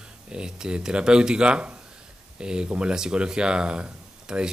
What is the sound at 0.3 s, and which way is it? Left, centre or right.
Speech, centre.